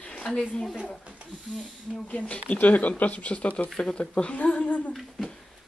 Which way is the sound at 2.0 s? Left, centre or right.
Left.